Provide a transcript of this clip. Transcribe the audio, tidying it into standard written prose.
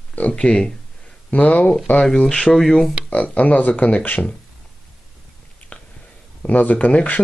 Okay, now I will show you another connection.